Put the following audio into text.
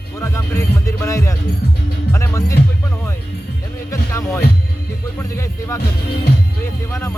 ગોરા ગામ કરી એક મંદિર બનાવી રહ્યા છે. અને મંદિર કોઈ પણ હોય, એનું એક જ કામ હોય કે કોઈ પણ જગ્યાએ સેવા કરવી, તો એ સેવાના.